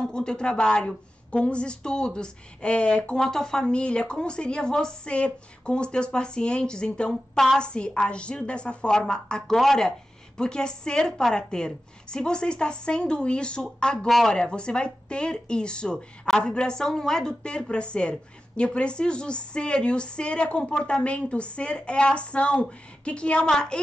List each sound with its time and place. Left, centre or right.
0.0 s a woman's voice: centre
3.2 s a woman's voice: centre
9.6 s speech: centre
9.8 s a woman's voice: centre
13.9 s speech: centre
14.3 s a woman's voice: centre